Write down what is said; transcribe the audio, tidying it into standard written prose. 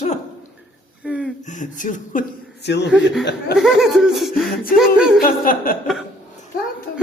Цілуй, цілує. Цілує. Тато.